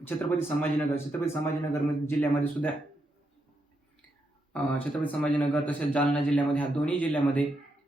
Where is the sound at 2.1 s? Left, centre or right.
Centre.